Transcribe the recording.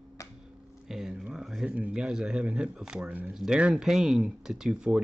And wow, hitting guys I haven't hit before in this. Darren Payne to 249.